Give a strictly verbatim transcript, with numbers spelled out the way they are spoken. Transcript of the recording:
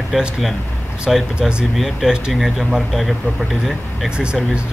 Test learn size पचास G B है। Testing है जो हमारा टारगेट प्रॉपर्टीज है। Access service.